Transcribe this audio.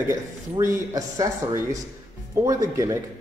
I get 3 accessories for the gimmick.